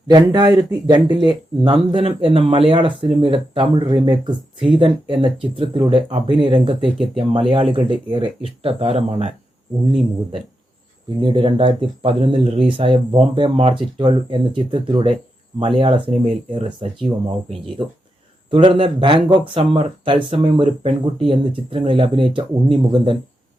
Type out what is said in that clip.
2002-ലെ നന്ദനം എന്ന മലയാള സിനിമയുടെ തമിഴ് റീമേക്ക് സീതൻ എന്ന ചിത്രത്തിലൂടെ അഭിനയ രംഗത്തേക്കെത്തിയ മലയാളികളുടെ ഏറെ ഇഷ്ടതാരമാണ് ഉണ്ണി മുകുന്ദൻ. പിന്നീട് 2011-ൽ റിലീസായ ബോംബെ മാർച്ച് 12 എന്ന ചിത്രത്തിലൂടെ മലയാള സിനിമയിൽ ഏറെ സജീവമാവുകയും ചെയ്തു. തുടർന്ന് ബാങ്കോക്ക് സമ്മർ, തത്സമയം ഒരു പെൺകുട്ടി എന്ന ചിത്രങ്ങളിൽ അഭിനയിച്ച ഉണ്ണി മുകുന്ദൻ.